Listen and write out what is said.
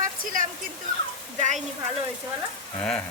ভাবছিলাম কিন্তু যাইনি, ভালো হয়েছে বলো। হ্যাঁ।